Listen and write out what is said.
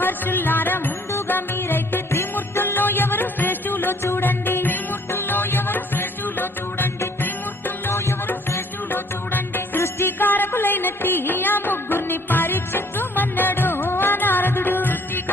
మహర్షుల్లారా ముందుగా మీరైతే త్రిమూర్తుల్లో ఎవరు శ్రేష్ఠులో చూడండి. త్రిమూర్తుల్లో ఎవరు శ్రేష్ఠులో చూడండి. త్రిమూర్తుల్లో ఎవరు శ్రేష్ఠులో చూడండి. సృష్టికారకులైనట్టి ఆ ముగ్గుర్ని పరీక్షించుమన్నాడు ఆ నారదుడు.